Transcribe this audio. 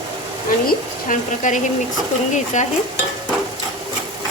आणि छान प्रकारे हे मिक्स करून घ्यायचं आहे.